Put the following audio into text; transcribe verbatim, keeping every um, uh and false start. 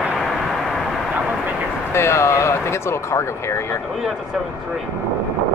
That one's been here since Uh, I think it's a little cargo carrier. I believe that's a seven three.